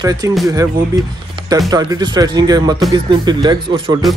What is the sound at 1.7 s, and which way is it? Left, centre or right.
Speech, centre.